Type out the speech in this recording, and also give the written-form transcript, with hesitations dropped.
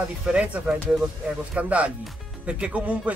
La differenza fra i due ecoscandagli, perché comunque